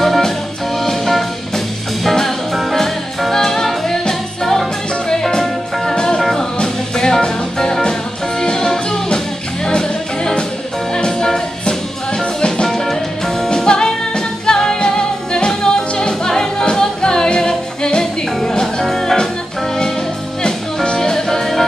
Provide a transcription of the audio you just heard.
But I'm too lazy to have a plan. With that self-restraint, have come to fail now, fail now. See, I'm doing what I can, but I can't do it. That's a bit too hard to explain. Baila en la calle, de noche, baila en la calle, en día. Baila en la calle, de noche, baila.